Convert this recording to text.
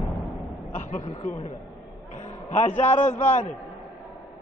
A făcut cu mâna. Așa, Răzvane!